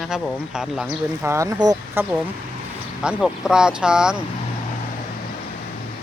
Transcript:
นะครับผมผานหลังเป็นผาน6ครับผม ผาน6ตราช้าง